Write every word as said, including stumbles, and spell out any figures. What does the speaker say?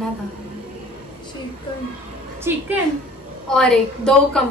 था? Chicken. Chicken. और एक दो कम.